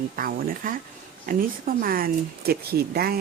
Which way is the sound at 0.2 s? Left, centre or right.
Right.